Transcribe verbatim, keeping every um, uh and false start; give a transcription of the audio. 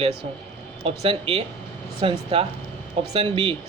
લેશું. Option A સંસ્થા, option B.